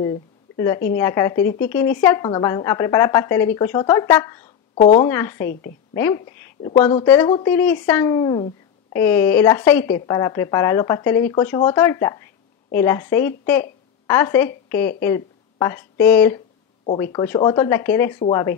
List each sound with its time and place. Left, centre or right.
0.6 s a woman's voice: centre
4.7 s speech: left
5.0 s a woman's voice: centre